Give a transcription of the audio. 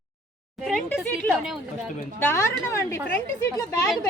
Front seat లో దారుణం అండి. ఫ్రంట్ సీట్ లో బ్యాగ్.